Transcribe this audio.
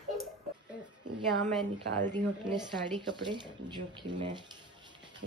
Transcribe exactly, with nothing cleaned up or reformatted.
यहाँ मैं निकाल दी हूँ अपने साड़ी कपड़े जो कि मैं।